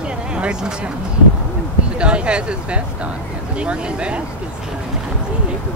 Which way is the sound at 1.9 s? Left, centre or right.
Right.